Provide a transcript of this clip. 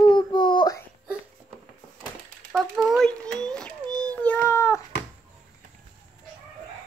Bo. Świnia.